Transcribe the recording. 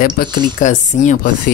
É pra clicar assim, ó, pra